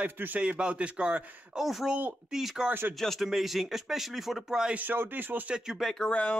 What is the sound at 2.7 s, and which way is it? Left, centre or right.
Speech, right.